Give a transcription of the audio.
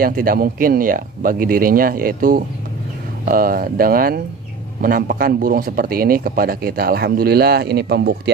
Yang tidak mungkin ya bagi dirinya, yaitu dengan menampakkan burung seperti ini kepada kita. Alhamdulillah, ini pembuktian.